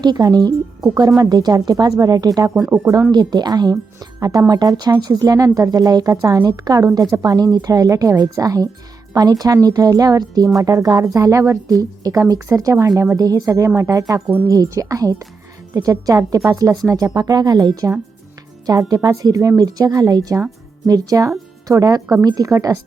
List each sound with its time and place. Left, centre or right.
0.0 s speech: right